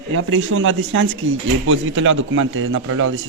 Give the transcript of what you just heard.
Я прийшов на Деснянський, бо звідтіля документи направлялися.